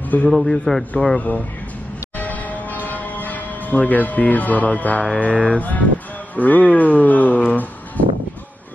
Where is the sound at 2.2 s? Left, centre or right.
Left.